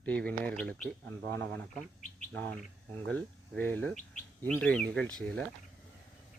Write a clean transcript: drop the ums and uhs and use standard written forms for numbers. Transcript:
TV நேயர்களுக்கு அன்பான வணக்கம். நான் உங்கள் வேலு. இன்றைய நிகழ்ச்சியில்.